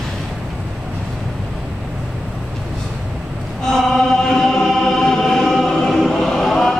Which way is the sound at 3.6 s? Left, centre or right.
Centre.